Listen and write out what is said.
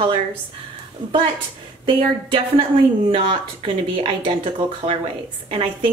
Colors, but they are definitely not going to be identical colorways. And I think